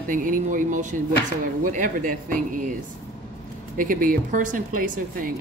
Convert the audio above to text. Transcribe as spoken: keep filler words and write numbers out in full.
Thing, any more emotion whatsoever, whatever that thing is. It could be a person, place, or thing.